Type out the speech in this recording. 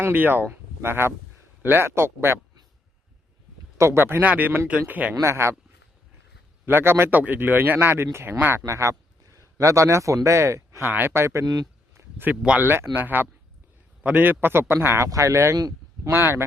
งเดียวนะครับ และตกแบบให้หน้าดินมันแข็งๆนะครับ แล้วก็ไม่ตกอีกเลยเงี้ยหน้าดินแข็งมากนะครับ แล้วตอนนี้ฝนได้หายไปเป็น10 วันแล้วนะครับ ตอนนี้ประสบปัญหาภัยแล้งมากนะ